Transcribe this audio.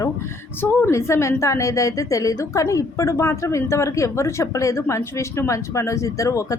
So నిజం ఎంత అనేది అయితే తెలీదు. కానీ ఇప్పుడు మాత్రం ఇంతవరకు ఎవ్వరు చెప్పలేదు మంచు విష్ణు, మంచు మనోజ్ ఇద్దరు ఒక.